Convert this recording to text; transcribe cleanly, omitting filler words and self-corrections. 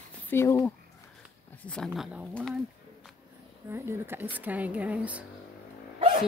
Few. This is another one. Right there, look at the sky, guys. See?